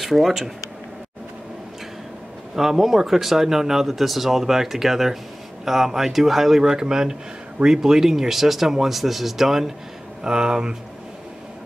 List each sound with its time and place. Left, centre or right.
0.0 s speech: centre
2.5 s speech: centre